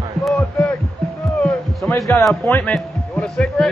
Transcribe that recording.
Somebody's got an appointment. You want a cigarette?